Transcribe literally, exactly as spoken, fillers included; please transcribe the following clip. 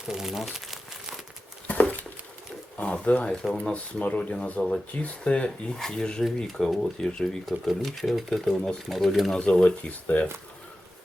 Это у нас... А, да, это у нас смородина золотистая и ежевика. Вот ежевика колючая, вот это у нас смородина золотистая.